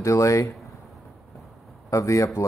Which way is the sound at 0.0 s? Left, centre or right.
Left.